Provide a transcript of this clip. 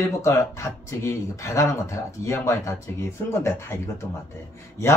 다 저기 이거 발간한 건 다 이 양반이 다 저기 쓴 건 내가 다 읽었던 것 같아. 이.